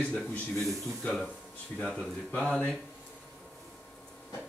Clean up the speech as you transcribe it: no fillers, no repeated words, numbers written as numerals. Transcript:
Da cui si vede tutta la sfilata delle pale.